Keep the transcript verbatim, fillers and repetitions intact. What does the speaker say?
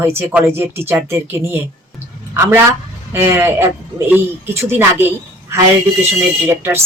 হয়েছে কলেজের টিচারদেরকে নিয়ে। আমরা এই কিছুদিন আগেই হায়ার এডুকেশনের ডিরেক্টর।